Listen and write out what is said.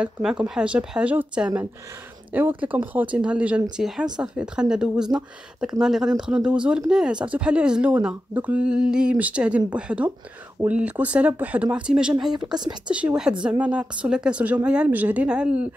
معكم حاجة بحاجة والثمن. ايوا قلت لكم خوتي نهار اللي جا الامتحان صافي دخلنا دوزنا داك النهار اللي غادي ندخلوا ندوزو البنات، عرفتوا بحال اللي عزلونا دوك اللي مجتهدين بوحدهم والكسالى بوحدهم، عرفتي ما جا معايا في القسم حتى شي واحد زعما ناقص ولا كاسل، جاو معايا على المجهدين على.